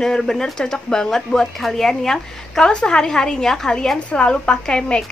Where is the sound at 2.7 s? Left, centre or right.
Centre.